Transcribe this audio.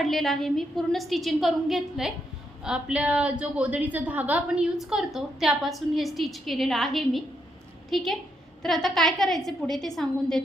काढलेला आहे मी, पूर्ण स्टिचिंग करून घेतलं आहे. आपल्या जो गोदडीचा धागा आपण यूज करतो त्यापासून हे स्टिच केलेलं आहे मी. ठीक आहे, तर आता काय करायचं पुढे ते सांगून देते.